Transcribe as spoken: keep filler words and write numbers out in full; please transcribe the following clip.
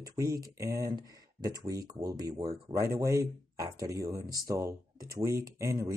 Tweak, and the tweak will be work right away after you install the tweak and